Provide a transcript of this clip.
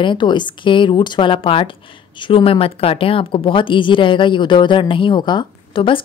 तो इसके रूट्स वाला पार्ट शुरू में मत काटें, आपको बहुत इजी रहेगा, ये उधर उधर नहीं होगा। तो बस।